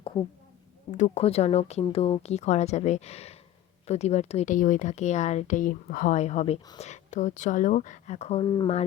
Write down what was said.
খুব দুঃখজনক, কিন্তু কী করা যাবে, প্রতিবার তো এটাই হয়ে থাকে আর এটাই হয় হবে। তো চলো এখন মার।